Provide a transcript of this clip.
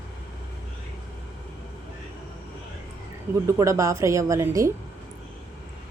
గుడ్డు కూడా బాగా ఫ్రై అవ్వాలండి.